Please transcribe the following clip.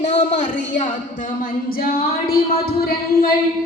മണമറിയാത്ത മഞ്ചാടി മധുരങ്ങൾ.